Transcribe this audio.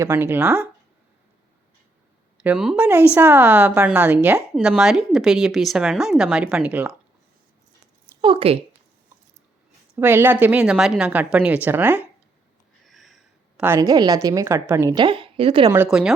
பண்ணிக்கலாம். ரொம்ப நைஸாக பண்ணாதீங்க. இந்த மாதிரி இந்த பெரிய பீஸை வேணால் இந்த மாதிரி பண்ணிக்கலாம். ஓகே, இப்போ எல்லாத்தையுமே இந்த மாதிரி நான் கட் பண்ணி வச்சிடுறேன். பாருங்கள், எல்லாத்தையுமே கட் பண்ணிட்டேன். இதுக்கு நம்மளுக்கு கொஞ்சம்